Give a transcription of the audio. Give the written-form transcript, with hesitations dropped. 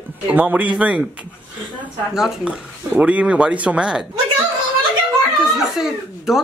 Mom, what do you think? Nothing. What do you mean? Why are you so mad? Because you say don't.